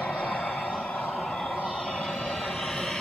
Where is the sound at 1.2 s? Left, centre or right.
Centre.